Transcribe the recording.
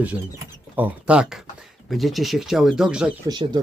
Wyżej. O, tak. Będziecie się chciały dogrzać, to się.